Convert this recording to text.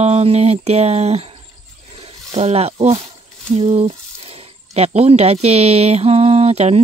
Nè tia có là ua như đẹp luôn đã chê ho cho.